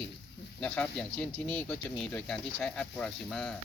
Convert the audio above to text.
นะครับ อย่างเช่นที่นี่ก็จะมีโดยการที่ใช้แอป Grasima.